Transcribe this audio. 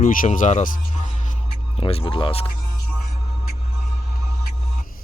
Включимо зараз. Ось, будь ласка.